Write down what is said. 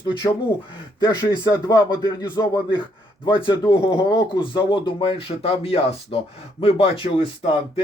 Ну чому Т-62 модернізованих 22-го року з заводу менше, там ясно. Ми бачили стан.